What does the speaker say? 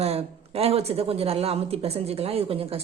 வேக வச்சதை கொஞ்சம் நல்லா அமுத்தி பிசைஞ்சிக்கலாம். இது கொஞ்சம்.